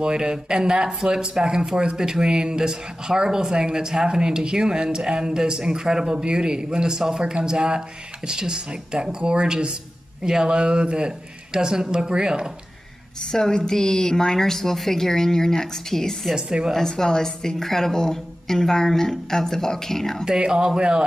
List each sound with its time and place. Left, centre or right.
0.0 s speech: right
10.2 s speech: right
13.2 s a woman's voice: left
20.2 s speech: right